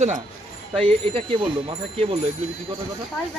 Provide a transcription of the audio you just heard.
না, তাই এটা কে বললো, মাথায় কে বললো এগুলো বিক্রি করার কথা?